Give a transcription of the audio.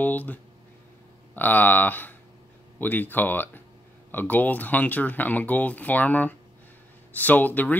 What do you call it? A gold hunter. I'm a gold farmer. So the